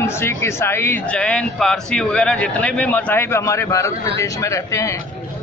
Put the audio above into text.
सिख, ईसाई, जैन, पारसी वगैरह जितने भी मज़ाहिब हमारे भारत देश में रहते हैं,